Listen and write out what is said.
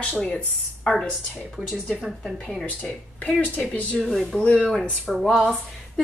Actually, it's artist tape, which is different than painter's tape. Painter's tape is usually blue and it's for walls.